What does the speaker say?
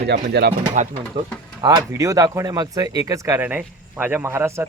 म्हणजे आपण ज्याला आपण भात म्हणतो. हा व्हिडिओ दाखवण्यामागचं एकच कारण आहे, माझ्या महाराष्ट्रात.